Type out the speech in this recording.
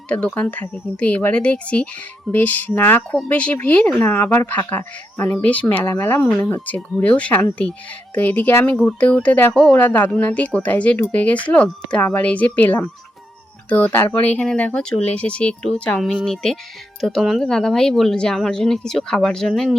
একটা দোকান থাকে, কিন্তু এবারে দেখছি বেশ না খুব বেশি ভিড়, না আবার ফাঁকা, মানে বেশ মেলা মেলা মনে হচ্ছে, ঘুরেও শান্তি। তো এদিকে আমি ঘুরতে ঘুরতে দেখো ওরা দাদু নাতি কোথায় যে ঢুকে গেছিলো, তো আবার এই যে পেলাম। তো তারপরে এখানে দেখো চলে এসেছি একটু চাউমিন নিতে। তো তোমাদের দাদাভাই বললো যে আমার জন্য কিছু খাবার জন্য।